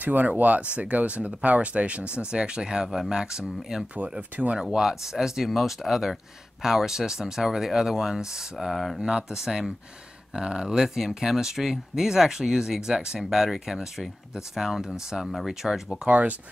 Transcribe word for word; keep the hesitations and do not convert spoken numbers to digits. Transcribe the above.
two hundred watts that goes into the power station, since they actually have a maximum input of two hundred watts, as do most other power systems. However, the other ones are not the same uh, lithium chemistry. These actually use the exact same battery chemistry that's found in some uh, rechargeable cars.